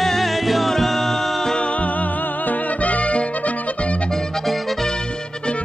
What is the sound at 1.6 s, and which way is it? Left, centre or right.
Music, left.